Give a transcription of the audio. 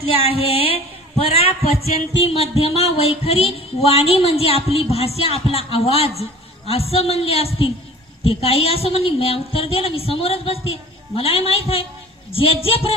आहे परा पश्यंती मध्यमा वैखरी. वाणी म्हणजे आपली भाषा, आपला आवाज असं म्हणले असतील. ते काही असं म्हणले, मी उत्तर दिलं, मी समोरच बसते, मलाही माहित आहे. जे जे.